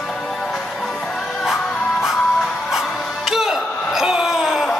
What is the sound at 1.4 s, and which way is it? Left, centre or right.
Music, centre.